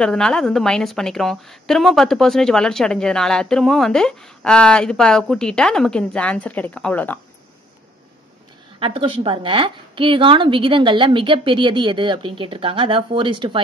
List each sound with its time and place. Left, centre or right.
0.0 s a woman's voice: centre
8.7 s a woman's voice: right